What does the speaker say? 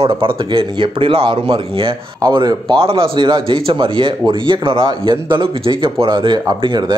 படத்துக்கு நீங்கள் எப்படிலாம் ஆர்வமாக இருக்கீங்க? அவர் பாடலாசிரியராக ஜெயிச்ச மாதிரியே ஒரு இயக்குனராக எந்த அளவுக்கு ஜெயிக்க போகிறாரு அப்படிங்கிறத.